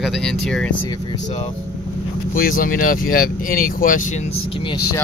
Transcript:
Check out the interior and see it for yourself. Please let me know if you have any questions. Give me a shout.